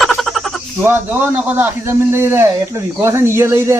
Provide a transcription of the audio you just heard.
જોવા જો નકો તો આખી જમીન લઈ રહે, એટલે વીઘો છે ને એ લઈ રહે.